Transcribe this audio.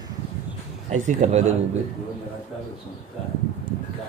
ऐसे कर रहे थे वो भी।